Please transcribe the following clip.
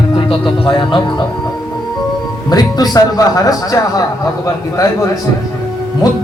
মৃত্যু তত ভয়ানক হয়। মৃত্যু সর্বহরশ্চাহা, ভগবান গীতায় বলছে।